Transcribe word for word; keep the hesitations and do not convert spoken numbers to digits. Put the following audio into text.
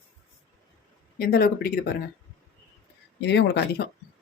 எந்த அளவுக்கு பிடிக்குது பாருங்கள். இதுவே உங்களுக்கு அதிகம்.